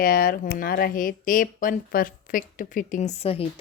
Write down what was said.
तयार होणार आहे, ते पण परफेक्ट फिटिंगसहित.